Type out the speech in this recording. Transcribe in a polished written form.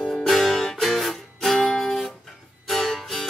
(no speech)